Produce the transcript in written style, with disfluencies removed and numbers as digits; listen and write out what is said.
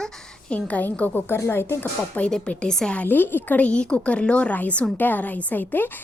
ఇంకా ఇంకో కుక్కర్లో అయితే ఇంకా పప్పు అయితే పెట్టేసేయాలి. ఇక్కడ ఈ కుక్కర్లో రైస్ ఉంటే ఆ రైస్ అయితే